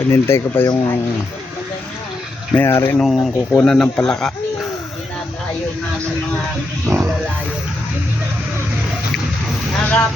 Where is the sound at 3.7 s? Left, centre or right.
Centre.